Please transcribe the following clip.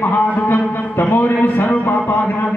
महादुतं तमोरिं सर्वपापाघ्नं।